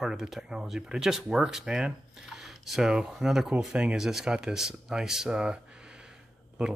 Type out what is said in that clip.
Part of the technology, but it just works, man. So another cool thing is it's got this nice little